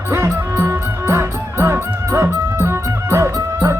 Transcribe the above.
เฮ้ เฮ้ เฮ้ เฮ้ เฮ้ เฮ้.